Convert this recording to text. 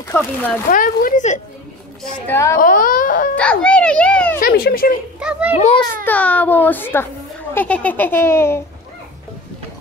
Coffee mug. Oh, what is it? Star Wars. Oh. Darth Vader, yay! Show me, show me, show me. Darth Vader. More Star Wars stuff.